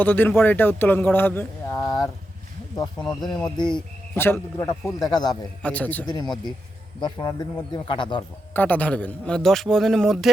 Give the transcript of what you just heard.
কতদিন পর এটা উত্তোলন করা হবে? আর 10-15 দিনের মধ্যেই দুটো ফুল দেখা যাবে। আচ্ছা। কিছুদিনের মধ্যে, 10-15 দিনের মধ্যে আমি কাটা ধরবো। কাটা ধরবেন, মানে 10-15 দিনের মধ্যে।